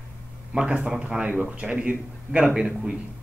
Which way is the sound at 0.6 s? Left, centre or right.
Centre.